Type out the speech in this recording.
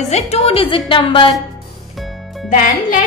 Is a 2-digit number. Then